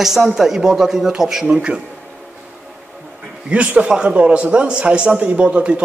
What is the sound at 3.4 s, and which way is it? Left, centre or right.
A man's voice, right.